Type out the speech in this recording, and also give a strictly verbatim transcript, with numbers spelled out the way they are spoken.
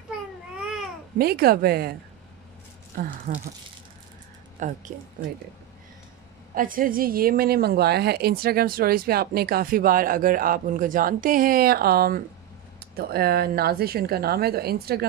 Makeup है। Okay, wait. अच्छा जी, ये मैंने मंगवाया है इंस्टाग्राम स्टोरीज़ पे। आपने काफ़ी बार, अगर आप उनको जानते हैं तो नाजिश उनका नाम है, तो इंस्टाग्राम।